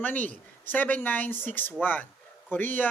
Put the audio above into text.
Germany, 7961. Korea,